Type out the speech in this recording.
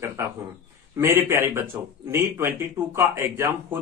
करता हूं। मेरे प्यारे बच्चों, नीट 22 का एग्जाम हो।